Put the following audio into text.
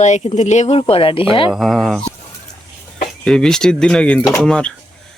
কিন্তু লেবুর করানি। হ্যাঁ হ্যাঁ, এই বৃষ্টির দিনে কিন্তু তোমার।